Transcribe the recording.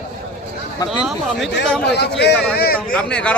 মানে তিন আমি তো দাম রেখেছি 11,000 দাম। আপনি 11।